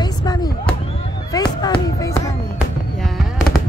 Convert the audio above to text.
Face mommy. Face mommy, face mommy. Yan.